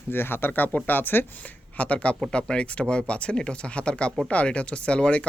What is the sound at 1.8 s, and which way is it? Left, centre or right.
A man's voice, left.